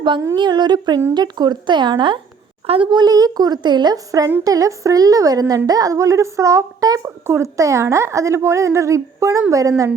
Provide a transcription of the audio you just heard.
ഭംഗിയുള്ളൊരു പ്രിൻറ്റഡ് കുർത്തയാണ്. അതുപോലെ ഈ കുർത്തയിൽ ഫ്രണ്ടിൽ ഫ്രില്ല് വരുന്നുണ്ട്. അതുപോലെ ഒരു ഫ്രോക്ക് ടൈപ്പ് കുർത്തയാണ്. അതുപോലെ ഇതിന്റെ റിബണും വരുന്നുണ്ട്.